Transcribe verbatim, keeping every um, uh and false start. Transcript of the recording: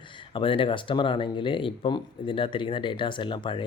അപ്പോൾ ഇതിന്റെ കസ്റ്റമർ ആണെങ്കിൽ ഇപ്പം ഇതിന്റെ അകത്തിരിക്കുന്ന ഡേറ്റാസ് എല്ലാം പഴയ.